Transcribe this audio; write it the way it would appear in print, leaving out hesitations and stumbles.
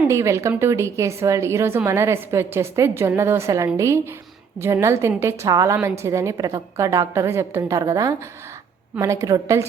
అండి, welcome to DK's world. ఈరోజు మన రెసిపీ వచ్చేస్తే జొన్న దోశలండి. జొన్నలు తింటే చాలా మంచిదని ప్రతి ఒక్క డాక్టరు చెప్తుంటారు కదా. మనకి రొట్టెలు.